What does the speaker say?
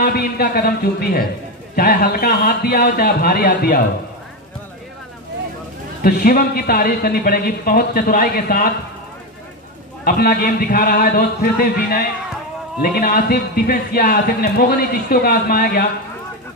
भी इनका कदम चूमती है, चाहे हल्का हाथ दिया हो चाहे भारी हाथ दिया हो। तो शिवम की तारीफ करनी पड़ेगी, बहुत चतुराई के साथ अपना गेम दिखा रहा है दोस्त। फिर से विनय, लेकिन आसिफ डिफेंस किया, आसिफ ने मोगनी चिश्तों का आजमाया गया।